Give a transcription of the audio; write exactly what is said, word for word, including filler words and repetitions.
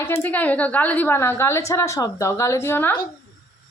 এখান থেকে আমি গালে দিবা না, গালে ছাড়া সব দাও, গালে দিও না।